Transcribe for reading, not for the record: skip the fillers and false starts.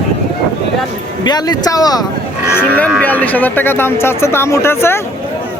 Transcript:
42 চাওয়া। শুনলেন, 42,000 টাকা দাম চাচ্ছে, দাম উঠেছে।